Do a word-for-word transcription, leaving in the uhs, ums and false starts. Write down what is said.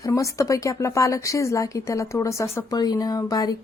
तर मस्तपैकी आपला पालक शिजला की त्याला थोडंसं असं पळीनं बारीक.